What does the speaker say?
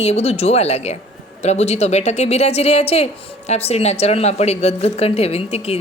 એ બધું જોવા લાગ્યા. પ્રભુજી તો બેઠકે બિરાજી રહ્યા છે. આપશ્રીના ચરણમાં પડી ગદગદ કંઠે વિનંતી.